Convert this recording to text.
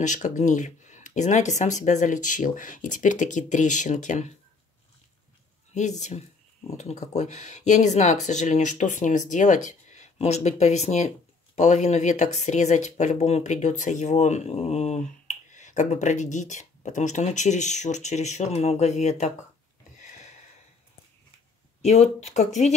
Гниль. И знаете, сам себя залечил. И теперь такие трещинки. Видите? Вот он какой. Я не знаю, к сожалению, что с ним сделать. Может быть, по весне половину веток срезать. По-любому придется его как бы проредить. Потому что, ну, чересчур, чересчур много веток. И вот, как видите,